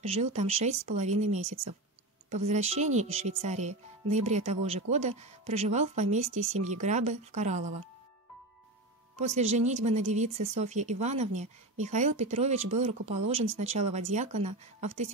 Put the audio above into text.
Жил там 6,5 месяцев. По возвращении из Швейцарии в ноябре того же года проживал в поместье семьи Грабе в Кораллово. После женитьбы на девице Софье Ивановне Михаил Петрович был рукоположен сначала во дьякона, а в